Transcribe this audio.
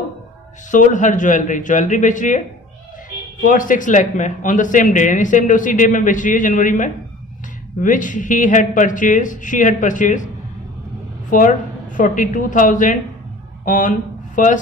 Sold her jewellery, jewellery बेच रही है फॉर 6 लाख में on the same day, यानी सेम डे उसी डे में बेच रही है जनवरी में, which she had purchase for 42,000 on 1st।